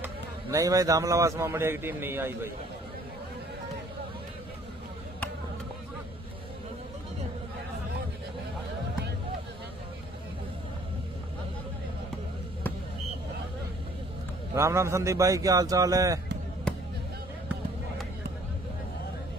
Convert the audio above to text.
नहीं भाई, धामलावास मामड़िया की टीम नहीं आई भाई। राम राम संदीप भाई, क्या हाल चाल है?